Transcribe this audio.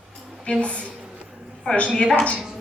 Więc możesz mi je dać.